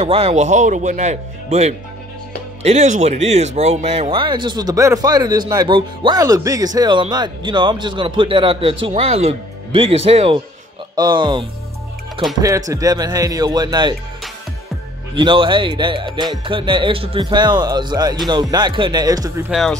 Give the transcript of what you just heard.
Ryan will hold or whatnot, but it is what it is, bro, man. Ryan just was the better fighter this night, bro. Ryan looked big as hell. I'm not, you know, I'm just going to put that out there, too. Ryan looked big as hell compared to Devin Haney or whatnot. You know, hey, that cutting that extra 3 pounds, you know, not cutting that extra 3 pounds.